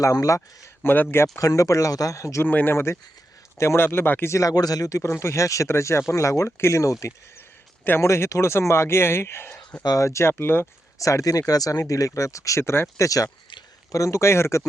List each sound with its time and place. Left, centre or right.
0.0 s speech: left
2.4 s speech: left
2.7 s speech: left
4.3 s speech: left
5.2 s speech: left
9.9 s speech: left
10.3 s speech: left
10.9 s speech: left
13.1 s speech: left
13.9 s speech: left